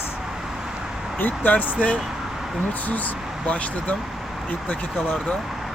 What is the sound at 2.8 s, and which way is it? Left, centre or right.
Speech, left.